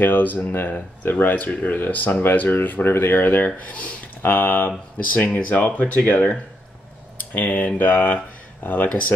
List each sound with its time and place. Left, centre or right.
0.0 s speech: left
7.3 s speech: left